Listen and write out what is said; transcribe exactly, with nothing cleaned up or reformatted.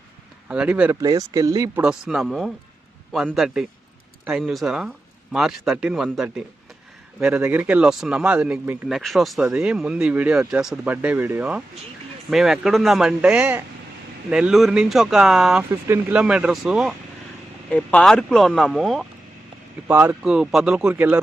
Already వేరే ప్లేస్కి వెళ్ళి ఇప్పుడు వస్తున్నాము. One thirty time చూసారా? March thirteen one thirty. వేరే దగ్గరికి వెళ్ళి వస్తున్నాము. అది నీకు మీకు నెక్స్ట్ వస్తుంది. ముందు ఈ వీడియో వచ్చేస్తుంది, బర్త్డే వీడియో. మేము ఎక్కడున్నామంటే నెల్లూరు నుంచి ఒక ఫిఫ్టీన్ కిలోమీటర్స్ ఈ పార్క్లో ఉన్నాము. ఈ పార్కు పొదలకూరుకి వెళ్ళే.